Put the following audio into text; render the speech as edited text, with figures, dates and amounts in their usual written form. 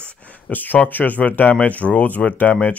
Structures were damaged, roads were damaged.